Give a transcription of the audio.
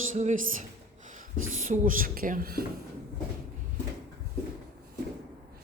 Залишились сушки.